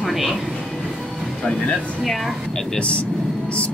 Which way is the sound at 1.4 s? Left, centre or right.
Left.